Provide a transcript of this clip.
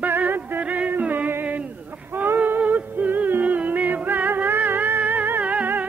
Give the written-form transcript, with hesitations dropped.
بدر من حسن بهاء.